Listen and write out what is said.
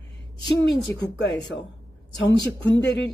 식민지 국가에서 정식 군대를